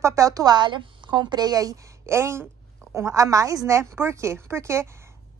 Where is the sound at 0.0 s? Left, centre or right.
Right.